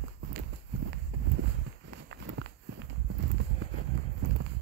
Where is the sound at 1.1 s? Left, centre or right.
Right.